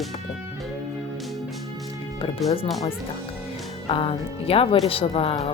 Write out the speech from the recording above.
Приблизно ось так. Я вирішила.